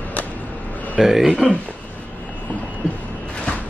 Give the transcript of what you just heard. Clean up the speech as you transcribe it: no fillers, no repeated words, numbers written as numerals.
哎。